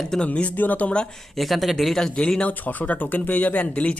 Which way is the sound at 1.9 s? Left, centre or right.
Centre.